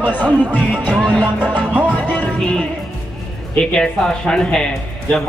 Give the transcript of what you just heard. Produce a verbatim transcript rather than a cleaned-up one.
बसंती चोला हो आज ही एक ऐसा क्षण है जब।